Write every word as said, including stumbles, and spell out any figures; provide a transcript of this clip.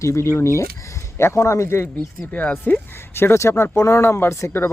Video নিয়ে। এখন আমি যেই ব্রিজটিতে আছি সেটা হচ্ছে আপনার পনেরো নম্বর সেক্টর।